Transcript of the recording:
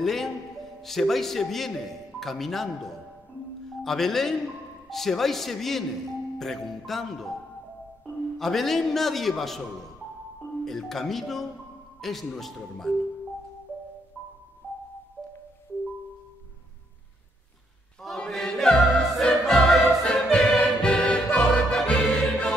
Belén se va y se viene caminando. A Belén se va y se viene preguntando. A Belén nadie va solo. El camino es nuestro hermano. A Belén se va y se viene por camino.